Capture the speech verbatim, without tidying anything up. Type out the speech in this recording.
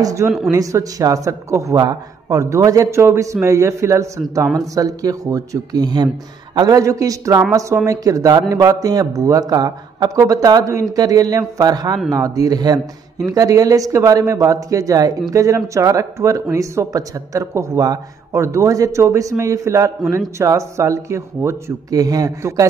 जून उन्नीस सौ छियासठ को हुआ और दो हज़ार चौबीस में यह फिलहाल संतावन साल के हो चुके हैं। अगला जो कि इस ड्रामा शो में किरदार निभाते हैं बुआ का, आपको बता दूं इनका रियल नेम फरहान नादिर है। इनका रियल एज के बारे में बात किया जाए, इनका जन्म चार अक्टूबर उन्नीस सौ पचहत्तर को हुआ और दो हज़ार चौबीस में ये फिलहाल उनचास साल के हो चुके हैं। तो।